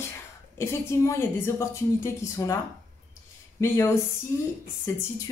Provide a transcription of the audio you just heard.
Effectivement, il y a des opportunités qui sont là, mais il y a aussi cette situation.